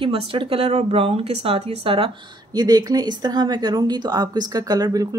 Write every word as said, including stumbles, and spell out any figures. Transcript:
Mustard colour और brown के साथ ये सारा ये देख लें, इस तरह मैं करूँगी तो आपको इसका कलर बिल्कुल।